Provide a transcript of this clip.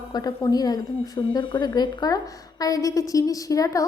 কটা পনির একদম সুন্দর করে গ্রেট করা। আর এদিকে চিনি শিরাটাও।